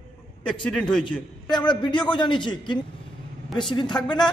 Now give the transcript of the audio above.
Accident হয়েছে। আমরা বিডিওকেও জানিয়েছি, কিন্তু বেশি দিন থাকবে না।